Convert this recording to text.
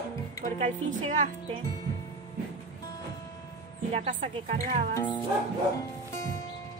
Porque al fin llegaste y la casa que cargabas.